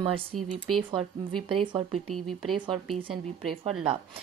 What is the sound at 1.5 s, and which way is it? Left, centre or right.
Speech, right.